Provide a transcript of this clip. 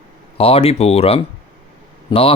Aadipooram.